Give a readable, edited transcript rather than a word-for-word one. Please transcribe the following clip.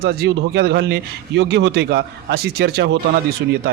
जीव धोक्यात घालणे योग्य होते का, अशी चर्चा होताना दिसून येत आहे.